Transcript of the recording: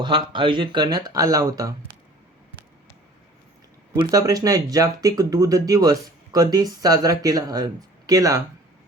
हा आयोजित करण्यात आला होता. पुढचा प्रश्न आहे, जागतिक दूध दिवस कधी साजरा केला?